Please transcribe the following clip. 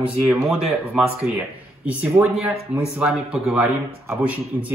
Музея моды в Москве. И сегодня мы с вами поговорим об очень интересном.